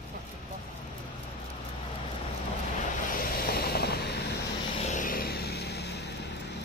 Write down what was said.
(no speech)